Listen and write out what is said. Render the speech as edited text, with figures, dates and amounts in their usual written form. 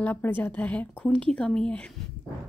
पड़ जाता है, खून की कमी है।